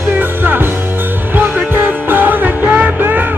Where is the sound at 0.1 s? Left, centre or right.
Right.